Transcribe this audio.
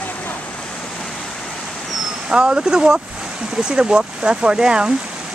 Oh, look at the wolf. You can see the wolf that far down.